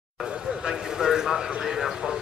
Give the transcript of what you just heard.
Thank you very much for being our sponsor.